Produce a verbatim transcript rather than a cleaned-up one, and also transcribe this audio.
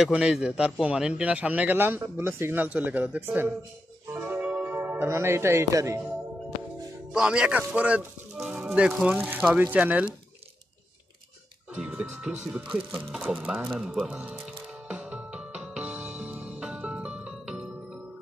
দেখুন এই যে তার প্রমাণ, এন্টিনার সামনে গেলাম বলে সিগন্যাল চলে গেল, দেখছেন? তার মানে এটা এইটারই। তো আমি এক এক করে দেখুন সবই channel. With exclusive equipment for man and woman.